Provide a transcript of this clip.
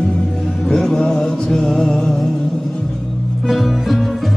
Hrvatska.